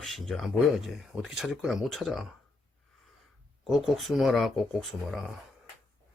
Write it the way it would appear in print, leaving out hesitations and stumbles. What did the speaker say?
이제 안 보여. 이제 어떻게 찾을 거야? 못 찾아. 꼭꼭 숨어라, 꼭꼭 숨어라.